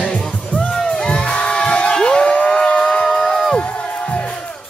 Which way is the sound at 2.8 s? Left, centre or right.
Centre.